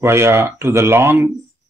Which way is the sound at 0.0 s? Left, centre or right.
Right.